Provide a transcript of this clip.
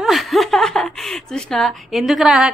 చూసినా ఎందుకురా?